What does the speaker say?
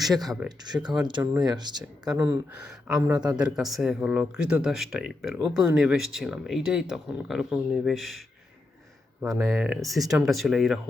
চুষে খাবে, চুষে খাওয়ার জন্যই আসছে। কারণ আমরা তাদের কাছে হলো ক্রীতদাস টাইপের উপনিবেশ ছিলাম। এইটাই তখনকার উপনিবেশ, মানে সিস্টেমটা ছিল এইরকম।